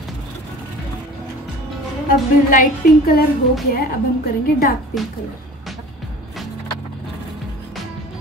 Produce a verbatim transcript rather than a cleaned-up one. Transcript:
अब light pink colour हो गया है, अब हम करेंगे dark pink colour.